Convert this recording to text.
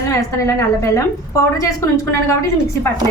వేస్తాను. ఇలా నల్ల బెల్లం పౌడర్ చేసుకుని ఉంచుకున్నాను కాబట్టి ఇది మిక్సీ పట్టలేదు.